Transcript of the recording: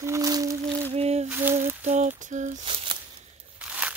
To the river, daughters.